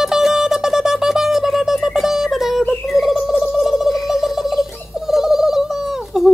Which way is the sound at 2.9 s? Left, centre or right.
Centre.